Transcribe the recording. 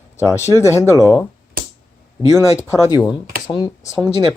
자, 실드 핸들러, 리유나이트 파라디온, 성진의.